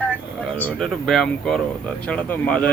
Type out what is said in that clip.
আর ওটা একটু ব্যায়াম করো, তাছাড়া তো মাজায়।